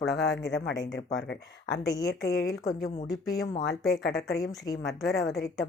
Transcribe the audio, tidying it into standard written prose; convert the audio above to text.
புலகாங்கிதம் அடைந்திருப்பார்கள். அந்த இயற்கை எழில் கொஞ்சம் உடுப்பியும் மால்பே கடற்கரையும் ஸ்ரீ மத்வர் அவதரித்த.